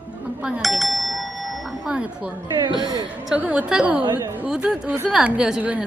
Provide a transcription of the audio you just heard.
빵빵하게 빵빵하게 부었네. 적응 못하고 웃으면 안 돼요, 주변에서.